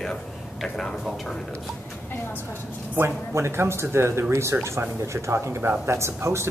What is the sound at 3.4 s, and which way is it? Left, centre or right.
Speech, right.